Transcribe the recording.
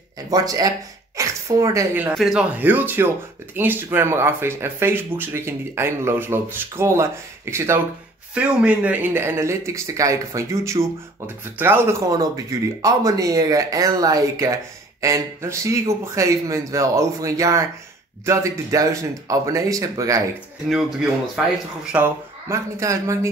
En WhatsApp, echt voordelen. Ik vind het wel heel chill dat Instagram eraf is en Facebook, zodat je niet eindeloos loopt te scrollen. Ik zit ook veel minder in de analytics te kijken van YouTube, want ik vertrouw er gewoon op dat jullie abonneren en liken. En dan zie ik op een gegeven moment wel over een jaar dat ik de 1000 abonnees heb bereikt. Nu op 350 of zo. Maakt niet uit, maakt niet.